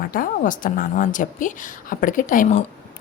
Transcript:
వస్తున్నాను అని చెప్పి. అప్పటికి టైము.